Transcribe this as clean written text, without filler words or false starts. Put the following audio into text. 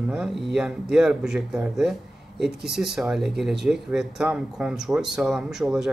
Yiyen diğer böcekler de etkisiz hale gelecek ve tam kontrol sağlanmış olacak.